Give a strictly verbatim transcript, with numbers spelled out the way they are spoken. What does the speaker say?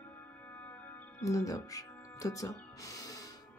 No dobrze, to co?